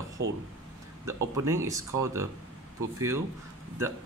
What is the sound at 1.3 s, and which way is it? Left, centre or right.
Speech, centre.